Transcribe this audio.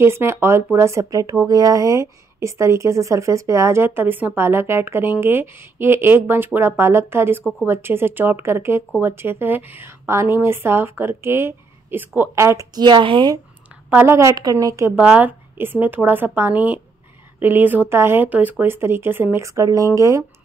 इसमें ऑयल पूरा सेपरेट हो गया है, इस तरीके से सरफेस पे आ जाए तब इसमें पालक ऐड करेंगे। ये एक बंच पूरा पालक था जिसको खूब अच्छे से चॉप करके खूब अच्छे से पानी में साफ़ करके इसको ऐड किया है। पालक ऐड करने के बाद इसमें थोड़ा सा पानी रिलीज़ होता है तो इसको इस तरीके से मिक्स कर लेंगे।